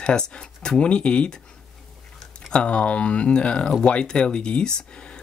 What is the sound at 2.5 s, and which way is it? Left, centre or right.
Speech, left.